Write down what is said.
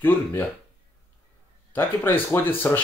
Тюрьме. Так и происходит с